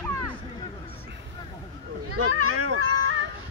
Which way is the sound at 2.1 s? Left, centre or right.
Right.